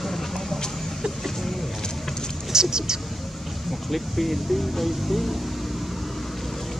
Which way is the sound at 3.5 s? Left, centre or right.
Centre.